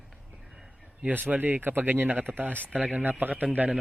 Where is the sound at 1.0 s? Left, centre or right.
Right.